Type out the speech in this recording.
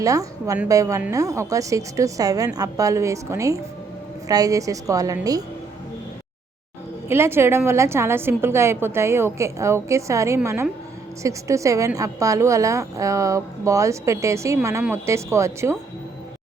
ఇలా 1 బై 1 ఒక 6 to 7 అప్పాలు వేసుకొని ఫ్రై చేసేసుకోవాలండి. ఇలా చేయడం వల్ల చాలా సింపుల్గా అయిపోతాయి. ఒకేసారి మనం 6 to 7 అప్పాలు అలా బాల్స్ పెట్టేసి మనం ఒత్తేసుకోవచ్చు.